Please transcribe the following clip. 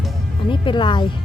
อันนี้เป็นลาย